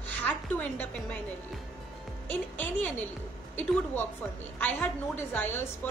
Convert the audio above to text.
Had to end up in my NLU. In any NLU, it would work for me. I had no desires for